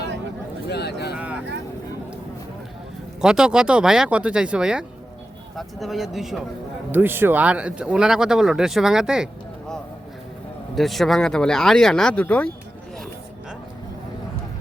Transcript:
কত কত ভাইয়া, কত চাইছো ভাইয়া? চাচ্ছি তো ভাইয়া 200। 200। আর ওনারা কত বললো? 150 ভাঙাতে? 150 ভাঙাতে বলে। আরিয়া না দুটোই?